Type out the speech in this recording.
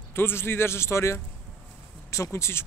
Todos os líderes da história que são conhecidos.